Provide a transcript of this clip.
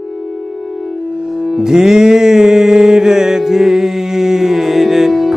ধীরে ধীরে।